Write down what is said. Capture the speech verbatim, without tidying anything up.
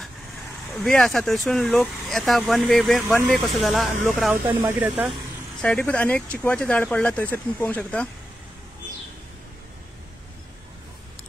वे आसा थंयसून लोक येता, one way one way कसो जाला, लोक रावता आनी मागीर येता. सायडीकूच आनी एक चिकवाचें झाड पडलां, थंयसर तुमी पळोवंक शकता.